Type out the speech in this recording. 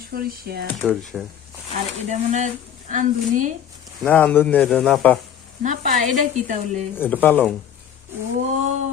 সরিষা। সরিষা। আর এটা মনে হয় আন্দুনি। না, আন্দুনি এটা নাপা। না পা, এটা কি তাহলে? এটা পালং। ও।